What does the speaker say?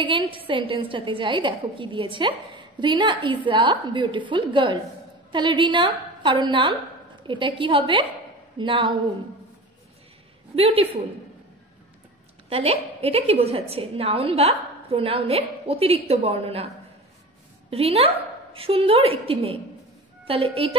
Second সেন্টেন্সটাতে যাই, দেখো কি দিয়েছে, Rina is a beautiful girl. তাহলে রিনা কারোর নাম, এটা কি হবে? নাউন। বিউটিফুল, তাহলে এটা কি বোঝাচ্ছে? নাউন বা প্রোনাউনের অতিরিক্ত বর্ণনা। রিনা সুন্দর একটি মেয়ে, তাহলে এটা।